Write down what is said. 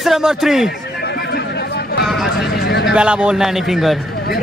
Number 3, पहला ball Naini finger.